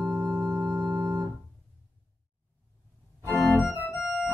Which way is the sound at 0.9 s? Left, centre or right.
Right.